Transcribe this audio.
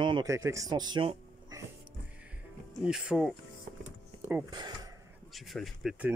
Donc avec l'extension, il faut... Hop, j'ai failli péter.